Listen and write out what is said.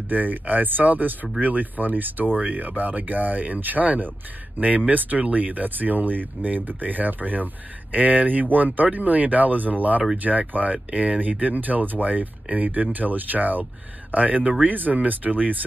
Day, I saw this really funny story about a guy in China named Mr. Li. That's the only name that they have for him. And he won $30 million in a lottery jackpot, and he didn't tell his wife and he didn't tell his child. And the reason Mr. Li